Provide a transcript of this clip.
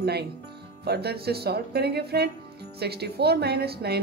9। Further इसे solve करेंगे friend, 64 minus 9।